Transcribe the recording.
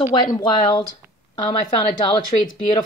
The Wet n Wild. I found at Dollar Tree. It's beautiful.